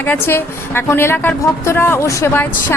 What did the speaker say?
গেছে এখন এলাকার ভক্তরা ও সেবায়েত।